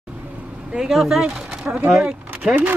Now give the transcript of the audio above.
There you go, thanks. Have a good day. Can I get